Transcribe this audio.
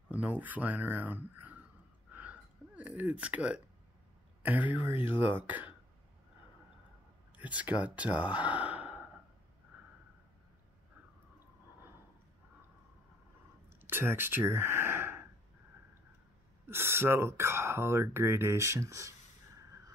A note flying around. It's got, everywhere you look, it's got texture, subtle color gradations.